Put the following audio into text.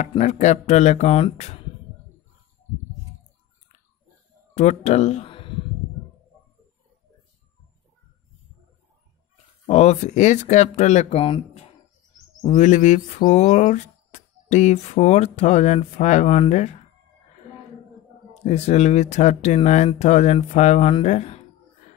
Partner capital account total of A's capital account will be 44,500. This will be 39,500.